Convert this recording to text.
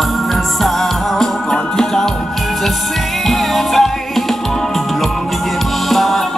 นะสาวก่อนที่เจ้าจะเสียใจ ลมเย็นๆบ้าน